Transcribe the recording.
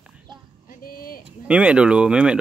Mimik dulu, mimik dulu.